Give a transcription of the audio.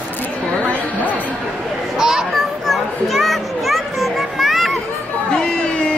Big.